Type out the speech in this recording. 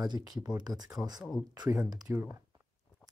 Magic Keyboard that costs €300.